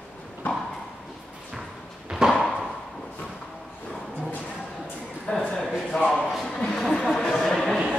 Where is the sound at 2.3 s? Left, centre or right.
Centre.